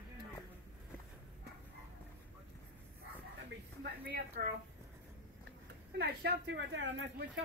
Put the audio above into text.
That'd be smutting me up, girl. A nice shelf too right there, a nice wood shelf.